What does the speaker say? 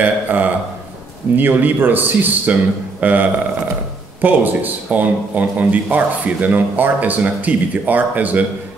Neoliberal system poses on the art field and on art as an activity, art as a